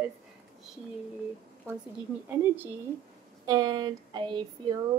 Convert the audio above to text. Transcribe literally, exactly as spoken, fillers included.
She wants to give me energy and I feel.